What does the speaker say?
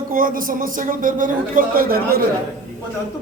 ವಾದ ಸಮಸ್ಯೆಗಳು ಬೇರೆ ಬೇರೆ ಹುಟ್ಕೊಳ್ತಾ ಇದೆ, ಅದು ಬೇರೆ. ಒಂದು 10.